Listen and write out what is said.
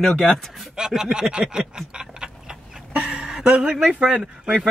No gas. That's like my friend.